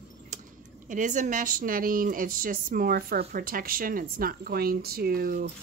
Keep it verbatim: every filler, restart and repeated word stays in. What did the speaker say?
It is a mesh netting. It's just more for protection. It's not going to